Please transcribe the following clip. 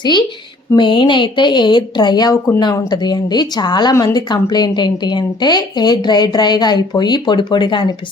Main అయితే air dry అవ్వకుండా ఉంటుంది అండి. చాలామంది కంప్లైంట్ ఏంటి అంటే ఎయిర్ డ్రైగా అయిపోయి పొడి పొడిగా అనిపిస్తుంది.